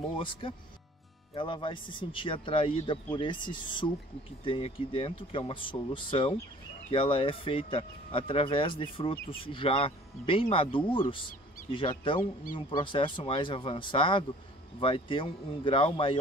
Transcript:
Mosca, ela vai se sentir atraída por esse suco que tem aqui dentro, que é uma solução, que ela é feita através de frutos já bem maduros, que já estão em um processo mais avançado, vai ter um grau maior.